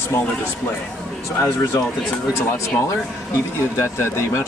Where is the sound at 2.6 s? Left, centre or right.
Left.